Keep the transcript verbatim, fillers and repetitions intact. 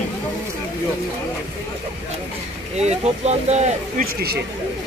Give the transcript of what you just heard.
Yok. E, toplamda üç kişi.